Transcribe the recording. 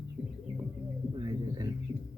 এই দেখেন।